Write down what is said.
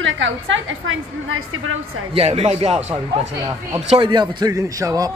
Like outside, I find nice table outside. Yeah, maybe outside would be better now. I'm sorry the other two didn't show up.